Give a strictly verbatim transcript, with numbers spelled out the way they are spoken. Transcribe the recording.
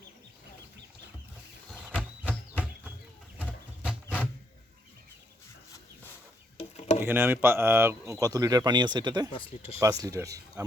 এখানে আমি কত লিটার পানি আছে এটাতে? পাঁচ লিটার। পাঁচ লিটার।